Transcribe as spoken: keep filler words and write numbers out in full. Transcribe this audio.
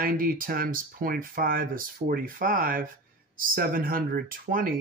ninety times zero point five is forty-five. seven hundred twenty.